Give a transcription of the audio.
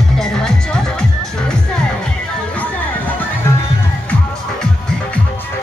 Tarwa Chowk, Devsar.